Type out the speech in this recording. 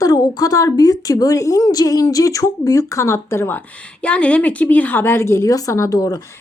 O kadar büyük ki böyle ince ince çok büyük kanatları var. Yani demek ki bir haber geliyor sana doğru.